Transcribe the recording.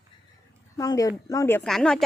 มองเดียว มองเดียวกันเนาะ